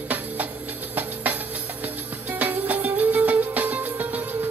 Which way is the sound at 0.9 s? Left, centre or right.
Right.